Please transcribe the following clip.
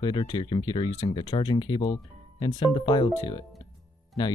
To your computer using the charging cable and send the file to it. Now.